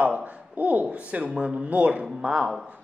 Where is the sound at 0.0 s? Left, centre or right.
Right.